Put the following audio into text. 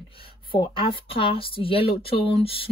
For half caste, yellow tone,